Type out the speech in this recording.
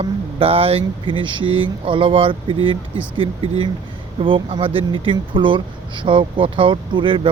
Dyeing, finishing, all over print, screen print এবং আমাদের knitting floor সহ কোথাও ট্যুরের।